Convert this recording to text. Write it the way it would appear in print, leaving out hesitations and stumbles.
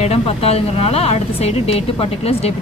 இடம் பத்தாதுங்கிறனால அடுத்த side date, particulars, debit.